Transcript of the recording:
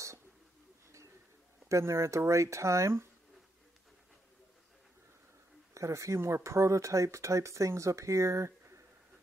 Been there at the right time. Got a few more prototype type things up here.